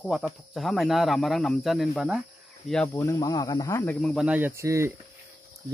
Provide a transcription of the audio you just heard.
Watatokjaha maina ramarang namja inenbana ia boning mang aganaha. Dakgimingbana iachi.